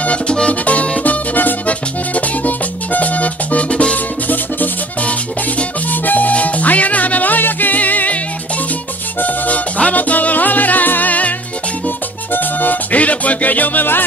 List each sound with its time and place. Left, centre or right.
0.5 s music: left
5.9 s music: left
9.8 s music: left